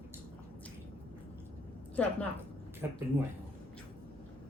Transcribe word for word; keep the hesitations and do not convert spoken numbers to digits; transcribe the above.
แซ่บมาก ครับเป็นหน่วย.